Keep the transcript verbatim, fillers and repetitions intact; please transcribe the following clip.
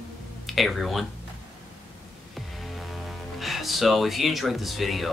Hey everyone. So if you enjoyed this video,